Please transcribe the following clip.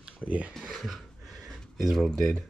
But yeah, these are all dead.